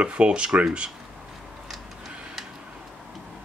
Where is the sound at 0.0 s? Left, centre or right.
Right.